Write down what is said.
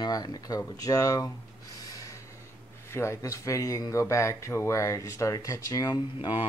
Alright, Nekoba Joe. If you like this video, you can go back to where I just started catching them.